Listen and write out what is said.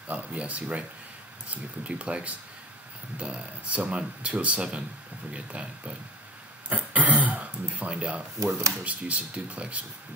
Oh, yeah, see, right? Let's looking for duplex. And Soma 207, don't forget that. But let me find out where the first use of duplex.